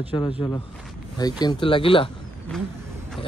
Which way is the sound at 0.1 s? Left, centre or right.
Centre.